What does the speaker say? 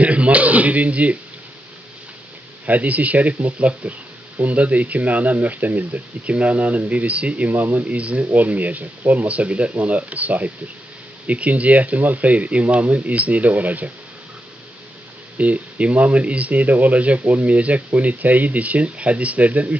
Madem birinci hadisi şerif mutlaktır. Bunda da iki mana muhtemildir. İki mananın birisi imamın izni olmayacak. Olmasa bile ona sahiptir. İkinci ihtimal hayır, imamın izniyle olacak. İmamın izniyle olacak olmayacak bunu teyit için hadislerden üç